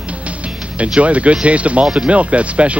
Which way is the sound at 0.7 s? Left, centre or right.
Right.